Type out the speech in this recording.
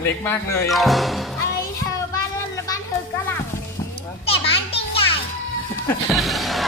เล็กมากเลยอ่ะ ไอเธอบ้านเธอก็หลังเล็กแต่บ้านจริงใหญ่